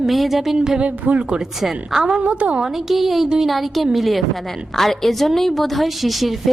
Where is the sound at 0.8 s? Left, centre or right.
Right.